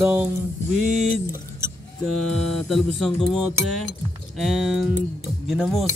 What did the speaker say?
With talbos ng kamote and ginamos.